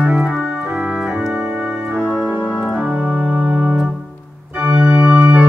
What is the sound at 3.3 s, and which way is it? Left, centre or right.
Organ, right.